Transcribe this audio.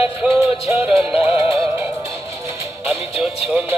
দেখো ঝরনা, আমি জোছনা।